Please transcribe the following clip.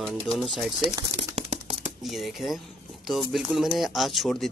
दोनों साइड से ये देखें तो बिल्कुल मैंने आज छोड़ दी।